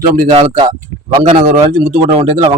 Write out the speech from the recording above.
முத்துப்பட்டி தாலுக்கா வங்கநகர் வரைக்கும் முத்துப்பட்டம் ஒன்றியத்தில்.